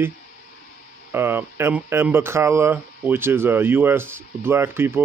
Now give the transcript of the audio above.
Mbakala, which is U.S. black people.